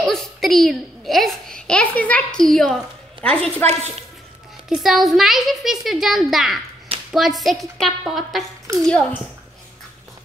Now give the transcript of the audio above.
Os trilhos. Esses aqui, ó. A gente vai... Que são os mais difíceis de andar. Pode ser que capota aqui, ó.